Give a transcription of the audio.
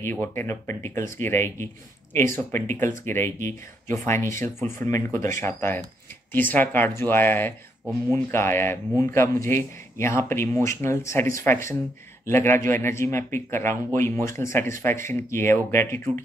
वो ten of pentacles की रहेगी, S of pentacles की रहेगी, जो फाइनेंशियल फुलफिलमेंट को दर्शाता है। तीसरा कार्ड जो आया है वो मून का आया है। मून का मुझे यहाँ पर इमोशनल सेटिस्फैक्शन लग रहा है, जो एनर्जी मैं पिक कर रहा हूँ वो इमोशनल सेटिस्फैक्शन की है, वो ग्रेटिट्यूड।